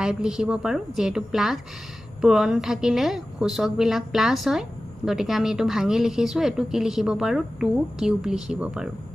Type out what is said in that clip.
লিখিব পাৰোঁ। যিহেতু প্লাছ পূৰণ থাকিলে সূচকবিলাক প্লাছ হয়, গতিকে আমি এইটো ভাঙি লিখিছোঁ। এইটো কি লিখিব পাৰোঁ? 2 কিউব লিখিব পাৰোঁ।